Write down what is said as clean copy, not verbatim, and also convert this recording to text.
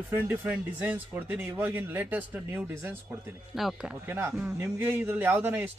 Different different designs ಕೊಡ್ತೀನಿ. ಇವಾಗಿನ latest new designs ಕೊಡ್ತೀನಿ. ಓಕೆನಾ? ನಿಮ್ಗೆ ಇದ್ರಲ್ಲಿ ಯಾವ್ದನ ಇಷ್ಟ.